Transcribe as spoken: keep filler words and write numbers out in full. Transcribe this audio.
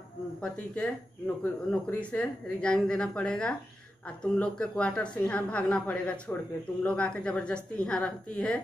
पति के नौकरी से रिजाइन देना पड़ेगा और तुम लोग के क्वार्टर से यहाँ भागना पड़ेगा छोड़ के। तुम लोग आके ज़बरदस्ती यहाँ रहती है।